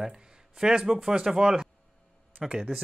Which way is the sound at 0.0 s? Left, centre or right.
Centre.